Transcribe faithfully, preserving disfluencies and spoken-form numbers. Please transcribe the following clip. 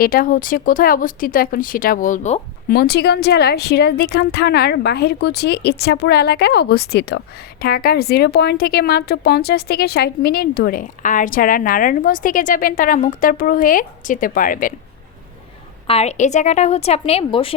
এটা হচ্ছে কোথায় অবস্থিত এখন সেটা বলবো। মুন্সিগঞ্জ জেলার সিরাজদিখান থানার বাহিরকুচি ইচ্ছাপুর এলাকায় অবস্থিত। ঢাকার জিরো পয়েন্ট থেকে মাত্র পঞ্চাশ থেকে ষাট মিনিট ধরে। আর যারা নারায়ণগঞ্জ থেকে যাবেন তারা মুক্তারপুর হয়ে যেতে পারবেন। আর এ জায়গাটা হচ্ছে আপনি বসে।